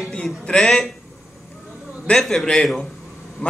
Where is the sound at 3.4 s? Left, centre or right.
Left.